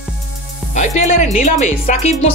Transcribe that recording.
IPL এর নিলামে সাকিব।